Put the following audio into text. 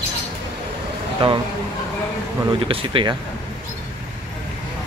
Kita menuju ke situ ya.